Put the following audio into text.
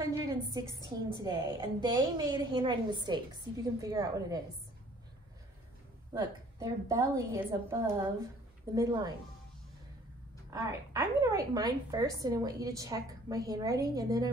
116 today, and they made a handwriting mistake. See if you can figure out what it is. Look, their belly is above the midline. All right, I'm gonna write mine first, and I want you to check my handwriting, and then I